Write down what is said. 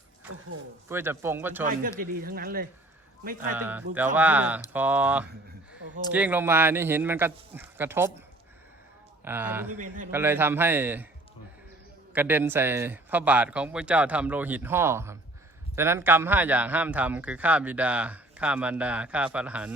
โอ้โห เพื่อจะปรงพระชน ถ่ายเครื่องจะดีทั้งนั้นเลย ไม่ถ่ายติด แต่ว่าพอ โอ้โห กิ้งลงมานี่หินมันก็กระทบ ก็เลยทำให้กระเด็นใส่พระบาทของพระเจ้าทำโลหิตห่อครับฉะนั้นกรรมห้าอย่างห้ามทำคือฆ่าบิดาฆ่ามารดาฆ่าพระอรหันต์